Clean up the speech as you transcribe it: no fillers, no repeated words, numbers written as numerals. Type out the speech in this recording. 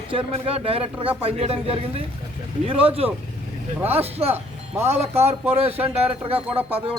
చైర్మన్గా, డైరెక్టర్గా పనిచేయడం జరిగింది. ఈరోజు రాష్ట్ర మాల కార్పొరేషన్ డైరెక్టర్గా కూడా పదవి.